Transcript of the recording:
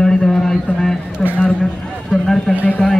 द्वारा इस समय कॉर्नर करने का।